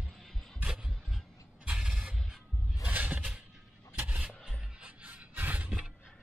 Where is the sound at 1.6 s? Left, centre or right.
Centre.